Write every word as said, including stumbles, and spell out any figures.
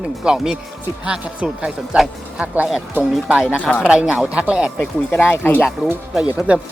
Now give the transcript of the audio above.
หนึ่ง กล่องมี สิบห้า แคปซูล ใครสนใจทักไลน์แอดตรงนี้ไปนะคะ ใครเหงาทักไลน์แอดไปคุยก็ได้ ใครอยากรู้รายละเอียดเพิ่มเติม